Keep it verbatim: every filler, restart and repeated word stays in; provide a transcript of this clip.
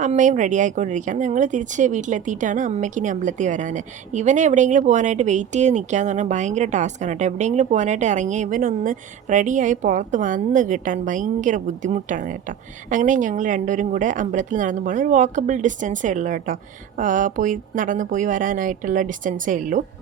അമ്മയും റെഡി ആയിക്കൊണ്ടിരിക്കുകയാണ്. ഞങ്ങൾ തിരിച്ച് വീട്ടിലെത്തിയിട്ടാണ് അമ്മയ്ക്ക് ഇനി അമ്പലത്തിൽ വരാൻ. ഇവനെ എവിടെയെങ്കിലും പോകാനായിട്ട് വെയിറ്റ് ചെയ്ത് നിൽക്കാന്ന് പറഞ്ഞാൽ ഭയങ്കര ടാസ്ക്കാണ് കേട്ടോ. എവിടെയെങ്കിലും പോകാനായിട്ട് ഇറങ്ങിയാൽ ഇവനൊന്ന് റെഡിയായി പുറത്ത് വന്ന് കിട്ടാൻ ഭയങ്കര ബുദ്ധിമുട്ടാണ് കേട്ടോ. അങ്ങനെ ഞങ്ങൾ രണ്ടുപേരും കൂടെ അമ്പലത്തിൽ നടന്നു പോകണം. ഒരു വാക്കബിൾ ഡിസ്റ്റൻസേ ഉള്ളൂ കേട്ടോ. പോയി നടന്ന് പോയി വരാനായിട്ടുള്ള ഡിസ്റ്റൻസേ ഉള്ളൂ.